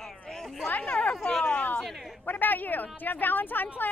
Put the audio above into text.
Wonderful. What about you? Do you have Valentine plans?